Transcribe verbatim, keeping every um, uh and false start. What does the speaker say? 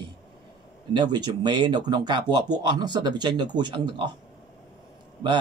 នៅវាជាមេនៅក្នុងការពួកពួកអស់ហ្នឹងសុទ្ធតែបញ្ចេញនៅខួរឆ្អឹងទាំងអស់។ បាទ។